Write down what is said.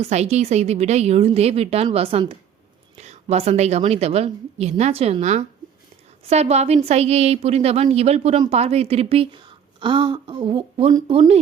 சைகை செய்துவிட எழுந்தே விட்டான் வசந்த். வசந்தை கவனித்தவள், என்னாச்சுன்னா? சர்வாவின் சைகையை புரிந்தவன் இவள் புறம் பார்வை திருப்பி, ஒன்றும்.